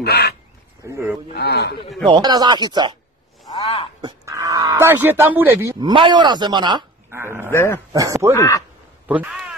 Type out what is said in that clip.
No, na záchytce. Takže tam bude majora Zemana. Zde? Pojedu.